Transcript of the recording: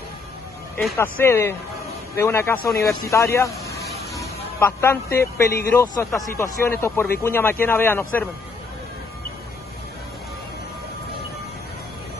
Esta sede de una casa universitaria. Bastante peligrosa esta situación. Esto es por Vicuña Mackenna, vean, observen.